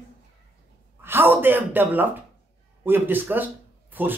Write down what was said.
How they have developed, we have discussed four.